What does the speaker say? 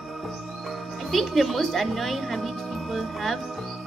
I think the most annoying habit people have